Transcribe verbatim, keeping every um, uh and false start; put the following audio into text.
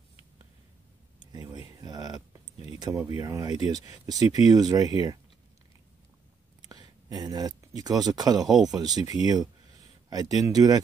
Anyway, uh, you know, you come up with your own ideas. The C P U is right here. And, uh, you can also cut a hole for the C P U. I didn't do that.